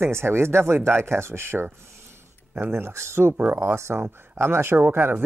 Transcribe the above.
Thing is heavy. It's definitely die-cast for sure. And they look super awesome. I'm not sure what kind of